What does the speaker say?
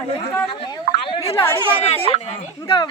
వీళ్ళు అది ఒకటి ఇంకా.